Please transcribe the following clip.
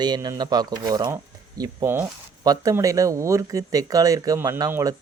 என்னென்னு பார்க்க போகிறோம். இப்போ பத்தமடையில் ஊருக்கு தெற்கால இருக்க மண்ணாங்குளம்.